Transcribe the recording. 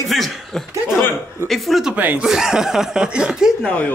Kijk dan, ik voel het opeens. Wat is dit nou, joh?